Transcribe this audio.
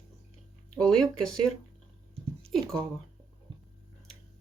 Оливки, сир і кава.